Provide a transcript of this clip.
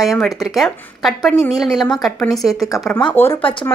எடுத்திருக்கேன். கட் பண்ணி நீள நீளமாக கட் பண்ணி சேர்த்துக்கு அப்புறமா ஒரு பச்சை